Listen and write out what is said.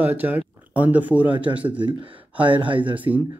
Hour chart, on the 4-hour charts as well, higher highs are seen.